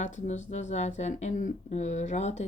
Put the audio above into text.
Hayatınızda zaten en rahat.